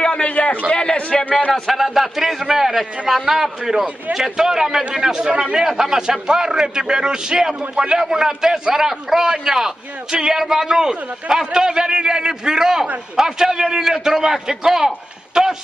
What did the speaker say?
Πήγανε για εκτέλεση εμένα 43 μέρες και είμαι ανάπηρος. Και τώρα με την αστυνομία θα μας πάρουν την περιουσία που πολέμουνα 4 χρόνια στους Γερμανούς. Αυτό δεν είναι λυπηρό, αυτό δεν είναι τρομακτικό. Τόσα